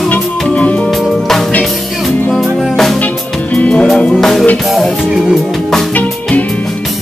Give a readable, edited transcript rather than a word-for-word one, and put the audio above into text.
What I would not do.